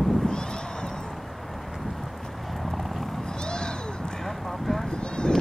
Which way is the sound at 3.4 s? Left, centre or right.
Left.